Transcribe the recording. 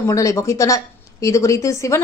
முன்னிலை வகித்தனர். இதுகுறித்து சிவன்.